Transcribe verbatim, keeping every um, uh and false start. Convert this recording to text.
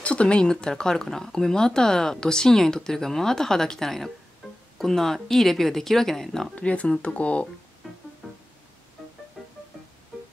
ちょっと目に塗ったら変わるかな。ごめん、またど深夜に撮ってるからまた肌汚いな。こんないいレビューができるわけないな。とりあえず塗っとこう。